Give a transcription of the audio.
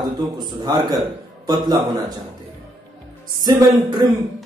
आदतों को सुधार कर पतला होना चाहते हैं। Sim and trim.